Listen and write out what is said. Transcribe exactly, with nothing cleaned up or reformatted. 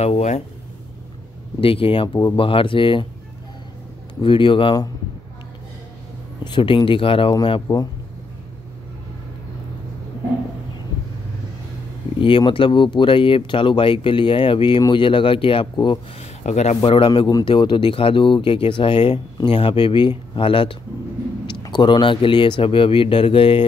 हुआ है। देखिए यहाँ पर बाहर से वीडियो का शूटिंग दिखा रहा हूँ मैं आपको। ये मतलब पूरा ये चालू बाइक पे लिया है। अभी मुझे लगा कि आपको अगर आप बड़ौदा में घूमते हो तो दिखा दूँ कि कैसा है यहाँ पे भी हालात। कोरोना के लिए सब अभी डर गए हैं।